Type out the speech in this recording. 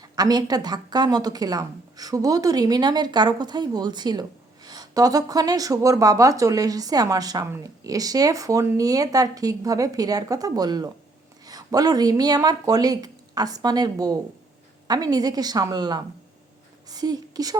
আমি একটা ধাক্কার মতো খেলাম। শুভ তো রিমি নামের কারো কথাই বলছিল। ততক্ষণে শুভর বাবা চলে এসেছে আমার সামনে। এসে ফোন নিয়ে তার ঠিকভাবে ফেরার কথা বলল। বলল, রিমি আমার কলিগ আসমানের বউ। আমি নিজেকে সামলালাম। সি, কী সব।